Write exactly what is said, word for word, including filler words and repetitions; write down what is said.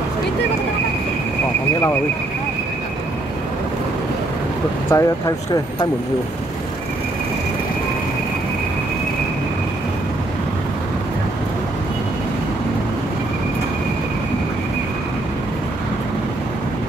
哦，好热闹啊喂！在 Times Square 开门了。